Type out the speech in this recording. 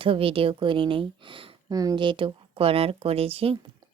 তো ভিডিও করি নাই, যেটুকু করার করেছি।